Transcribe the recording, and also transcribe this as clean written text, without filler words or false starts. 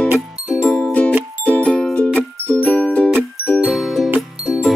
(no speech)